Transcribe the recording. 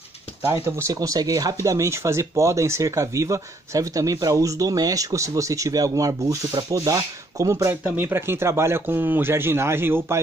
Tá? Então você consegue aí rapidamente fazer poda em cerca viva. Serve também para uso doméstico, se você tiver algum arbusto para podar, como também para quem trabalha com jardinagem ou